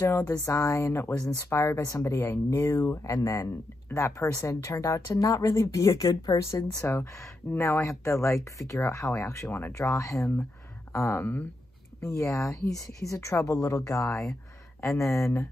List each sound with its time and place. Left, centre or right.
0.2 s speech: left